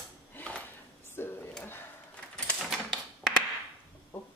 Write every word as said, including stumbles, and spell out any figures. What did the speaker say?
So yeah. Oh.